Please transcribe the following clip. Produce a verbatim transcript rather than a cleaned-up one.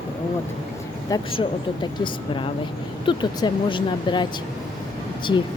От. Так що ото такі справи. Тут оце можна брати ті.